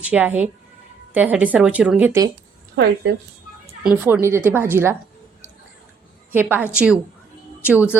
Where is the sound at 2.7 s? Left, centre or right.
Right.